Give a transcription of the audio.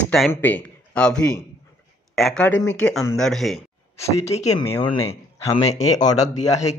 Time पे अभी academy के अंदर है। सिटी के मेयर ने हमें ये ऑर्डर दिया है।